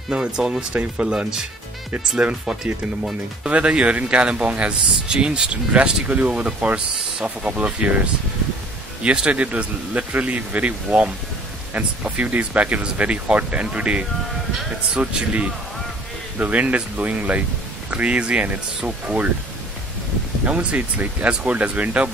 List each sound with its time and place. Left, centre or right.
0.1 s speech: centre
3.4 s speech: right
9.0 s speech: right
15.1 s speech: right
20.4 s speech: right